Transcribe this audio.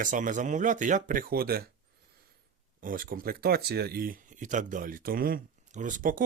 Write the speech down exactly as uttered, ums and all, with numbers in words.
Саме замовляти, як приходить, ось комплектація і, і так далі. Тому розпаковка.